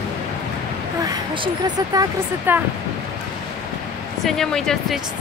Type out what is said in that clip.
В общем, красота, красота. Сегодня мы идем встретиться.